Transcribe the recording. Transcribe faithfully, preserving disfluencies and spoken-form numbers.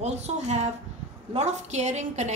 Also have a lot of caring connection.